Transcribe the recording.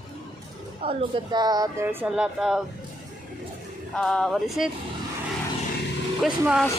Oh, look at that. There's a lot of, what is it? Christmas.